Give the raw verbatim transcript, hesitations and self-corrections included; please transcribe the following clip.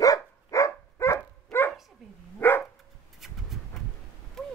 Είσαι, παιδί μου; Πού